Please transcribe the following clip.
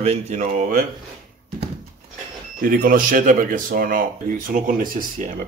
29. Li riconoscete perché sono connessi assieme.